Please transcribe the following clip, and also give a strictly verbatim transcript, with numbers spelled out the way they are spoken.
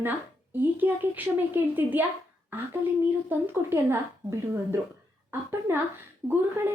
ಈಗ ಯಾಕೆ ಕ್ಷಮೆ ಕೇಳ್ತಿದ್ಯಾ? ಆಗಲೇ ನೀರು ತಂದು ಕೊಟ್ಟಿಯಲ್ಲ, ಬಿಡು ಅಂದರು. ಅಪ್ಪಣ್ಣ ಗುರುಗಳೇ.